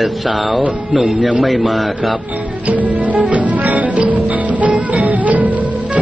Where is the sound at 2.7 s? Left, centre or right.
Right.